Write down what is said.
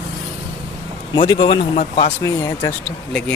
मोदी भवन हमारे पास में ही है जस्ट, लेकिन।